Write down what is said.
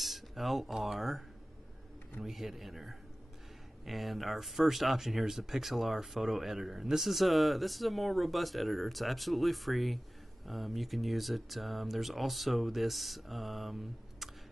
PixLR, and we hit enter. And our first option here is the Pixlr Photo Editor. And this is a more robust editor. It's absolutely free. You can use it. There's also this.